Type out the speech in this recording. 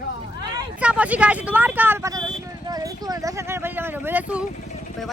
પછી ગયા છે દ્વારકા. હવે પાછા દર્શન કરવા જઈશું અને દર્શન કરીને પછી તમે મળીશું.